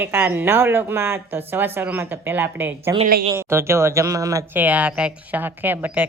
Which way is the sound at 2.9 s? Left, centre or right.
Right.